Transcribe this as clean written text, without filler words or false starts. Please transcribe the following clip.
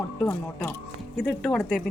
മൊട്ട് വന്നു കേട്ടോ. ഇതിട്ട് കൊടുത്തേ.